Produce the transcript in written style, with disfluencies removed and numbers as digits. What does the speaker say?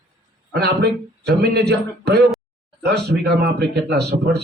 અને આપણી જમીનને જે આપણે પ્રયોગ 10 વીઘામાં આપણે કેટલા સફળ.